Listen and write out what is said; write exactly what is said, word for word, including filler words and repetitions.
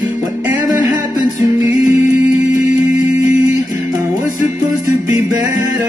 Whatever happened to me? I was supposed to be better.